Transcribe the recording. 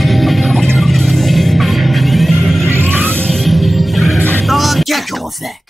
The Gecko Effect.